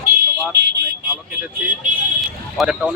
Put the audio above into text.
সবার অনেক ভালো কেটেছে। ওয়েদারটা।